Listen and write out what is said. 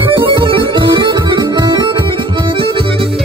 (no speech)